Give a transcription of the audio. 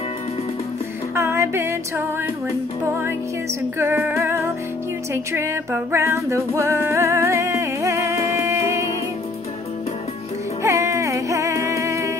I've been torn when boy kiss a girl. You take trip around the world. Hey, hey, hey.